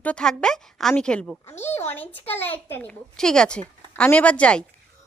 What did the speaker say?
দুটো থাকবে, আমি খেলবো। আমি এই অরেঞ্জ কালারটা নেব। ঠিক আছে, আমি এবার যাই।